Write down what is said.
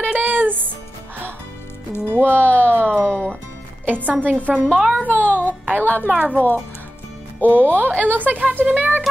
It is. Whoa. It's something from Marvel. I love Marvel. Oh, it looks like Captain America.